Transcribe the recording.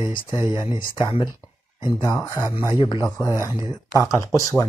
يعني يستعمل عند ما يبلغ يعني الطاقة القصوى.